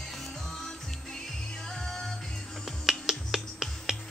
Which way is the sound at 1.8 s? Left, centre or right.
Centre.